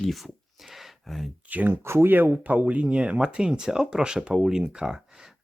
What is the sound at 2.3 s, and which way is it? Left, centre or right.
Speech, right.